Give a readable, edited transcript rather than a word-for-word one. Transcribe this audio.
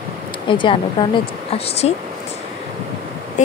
এই যে আন্ডারগ্রাউন্ডে আসছি।